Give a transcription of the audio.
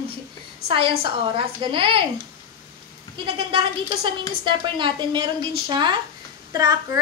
Sayang sa oras. Ganun. Kinagandahan dito sa mini stepper natin, meron din siya tracker.